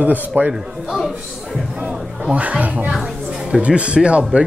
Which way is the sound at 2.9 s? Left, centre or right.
Centre.